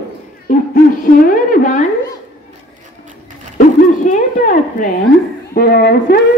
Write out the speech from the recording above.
If we share to our friends, they also